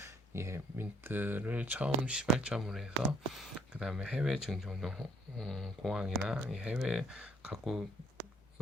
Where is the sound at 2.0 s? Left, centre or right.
Centre.